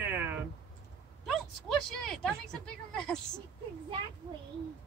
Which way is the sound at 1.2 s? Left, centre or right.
Centre.